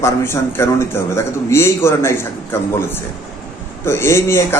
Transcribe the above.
Permission কেন নিতে হবে? তাকে তো বিয়েই করে নাই শাকিব খান বলেছে। তো এই নিয়ে।